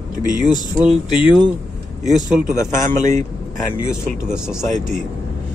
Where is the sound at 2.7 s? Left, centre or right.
Right.